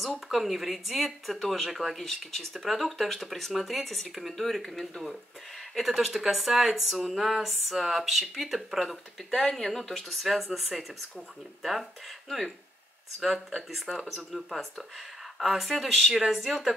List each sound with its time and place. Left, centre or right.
0.3 s speech: centre
13.7 s speech: centre